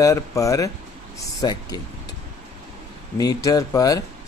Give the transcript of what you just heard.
Per second, metre per।